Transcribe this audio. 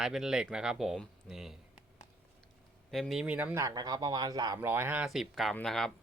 เป็นเหล็กนะครับผมนี่ เล่มนี้มีน้ำหนักนะครับ ประมาณ 350 กรัมนะครับ